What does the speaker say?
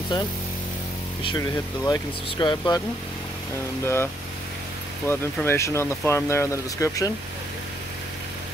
Be sure to hit the like and subscribe button, and we'll have information on the farm there in the description.